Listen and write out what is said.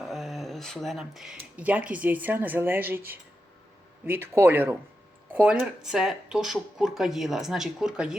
Солена. Якість яйця не залежить від кольору. Колір — це то, що курка їла. Значить, курка їла.